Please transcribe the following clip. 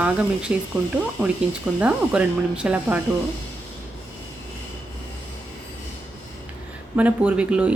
బాగా మిక్స్ చేసుకుంటూ ఉడికించుకుందాం ఒక 2-3 నిమిషాల పాటు. మన పూర్వీకులు